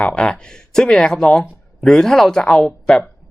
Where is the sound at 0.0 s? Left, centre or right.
Centre.